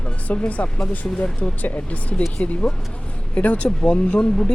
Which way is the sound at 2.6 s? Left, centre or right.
Left.